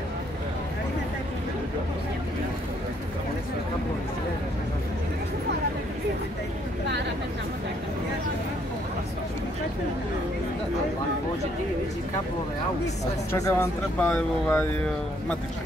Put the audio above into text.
A zbog čega vam treba ovaj matični?